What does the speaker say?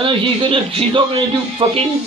No, she's not gonna do fucking.